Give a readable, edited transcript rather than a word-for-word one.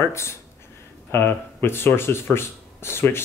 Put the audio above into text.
Parts with sources for switch.